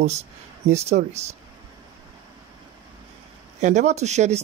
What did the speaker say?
Post news stories. Endeavor to share this.